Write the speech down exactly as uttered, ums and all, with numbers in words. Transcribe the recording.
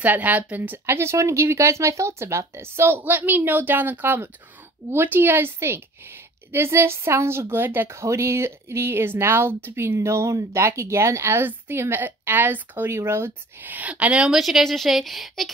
That happened. I just want to give you guys my thoughts about this. So let me know down in the comments. What do you guys think? Does this sound good that Cody is now to be known back again as the as Cody Rhodes? I know most of you guys are saying it.